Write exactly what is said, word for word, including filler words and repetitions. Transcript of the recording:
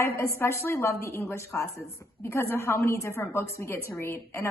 I've especially loved the English classes because of how many different books we get to read and